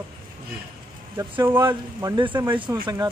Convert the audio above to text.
जी। जब से हुआ मंडी से मैं हूँ संगा।